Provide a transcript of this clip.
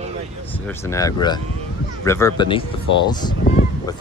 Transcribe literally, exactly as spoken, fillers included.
So there's the Niagara River beneath the falls with